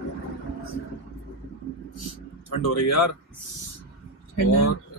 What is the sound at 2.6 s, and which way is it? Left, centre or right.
Speech, left.